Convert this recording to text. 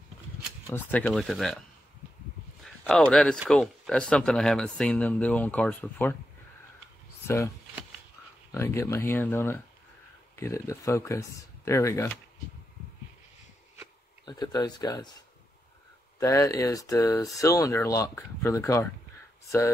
Let's take a look at that. Oh, that is cool. That's something I haven't seen them do on cars before. So, I can get my hand on it, get it to focus. There we go. Look at those guys. That is the cylinder lock for the car. So